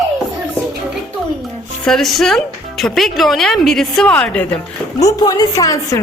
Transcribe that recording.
Sarışın köpek de oynuyor. Sarışın köpekle oynayan birisi var dedim. Bu pony sensin.